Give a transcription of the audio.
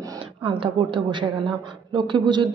আলতা পরতে বসে গেলাম। লক্ষ্মী পুজোর।